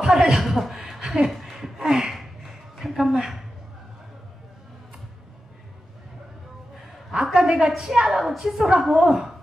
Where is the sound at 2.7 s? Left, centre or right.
Centre.